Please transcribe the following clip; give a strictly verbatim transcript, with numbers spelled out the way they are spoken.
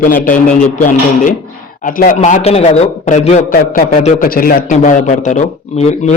అయిపోయినట్టు అయిందని చెప్పి అంటుంది. అట్లా మా అక్కనే కాదు, ప్రతి ఒక్క అక్క, ప్రతి ఒక్క చెల్లి అట్నే బాధపడతారు. మీరు.